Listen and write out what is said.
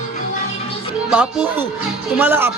बापू, तुम्हाला.